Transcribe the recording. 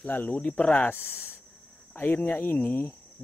Lalu diperas. Airnya ini.